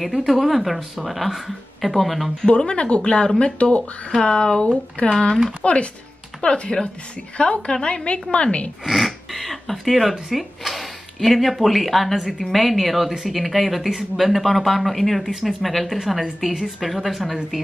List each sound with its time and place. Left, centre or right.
0.3 s speech: centre
2.4 s a woman's voice: left
8.8 s a sound: centre
10.3 s speech: centre